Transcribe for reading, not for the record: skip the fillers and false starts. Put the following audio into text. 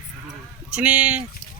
చిన్ని.